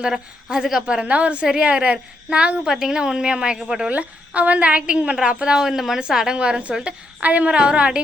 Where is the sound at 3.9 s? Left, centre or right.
Right.